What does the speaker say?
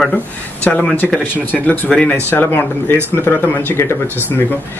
పాటు చాలా మంచి కలెక్షన్ వచ్చింది. Looks very nice, చాలా బాగుంటుంది. వేసుకున్న తర్వాత మంచి గెటప్ వచ్చేస్తుంది మీకు.